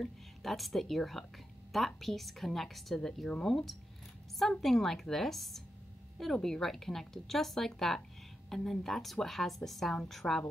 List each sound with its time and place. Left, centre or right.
0.0 s a woman's voice: centre